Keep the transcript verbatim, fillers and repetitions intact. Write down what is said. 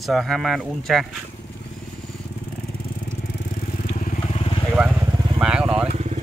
Harman Ultra. Đây các bạn, má của nó đây.